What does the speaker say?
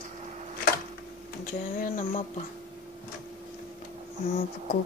Значи, една мапа. Мапа.